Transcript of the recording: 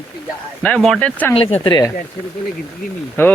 नाही, मोठ्याच चांगल्या छत्री आहे. 400 रुपये घेतली मी. हो.